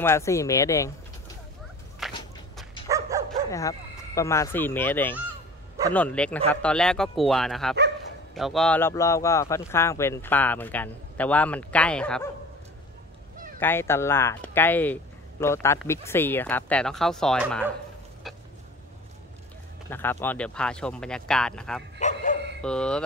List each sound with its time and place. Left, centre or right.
0.0 s speech: centre
2.0 s walk: centre
2.9 s dog: centre
3.4 s speech: centre
13.6 s speech: centre
19.9 s speech: centre
22.0 s bow-wow: left
22.6 s speech: centre